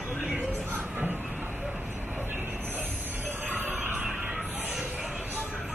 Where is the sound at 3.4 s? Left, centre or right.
Right.